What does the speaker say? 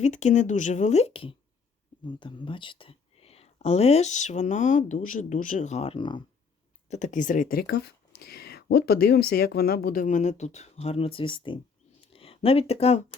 Квітки не дуже великі, вон там, бачите, але ж вона дуже-дуже гарна. Це такий з ретриків. От подивимося, як вона буде в мене тут гарно цвісти. Навіть така.